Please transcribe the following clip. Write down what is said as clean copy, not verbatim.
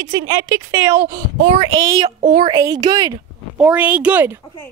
It's an epic fail or a good. Or a good. Okay.